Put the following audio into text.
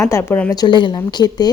তারপর আমরা চলে গেলাম খেতে।